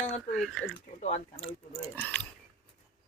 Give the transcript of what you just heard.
ছোট আধখানা ওই।